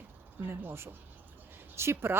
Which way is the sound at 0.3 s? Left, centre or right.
Right.